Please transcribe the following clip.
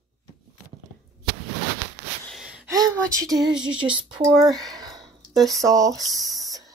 And what you do is you just pour the sauce.